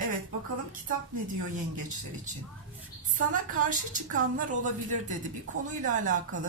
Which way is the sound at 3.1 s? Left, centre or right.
Right.